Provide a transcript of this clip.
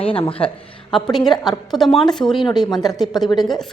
நமக அப்படிங்கிற அற்புதமான சூரியனுடைய மந்திரத்தை பதிவிடுங்க.